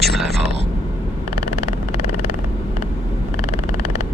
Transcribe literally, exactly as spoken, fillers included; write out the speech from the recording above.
W lewo.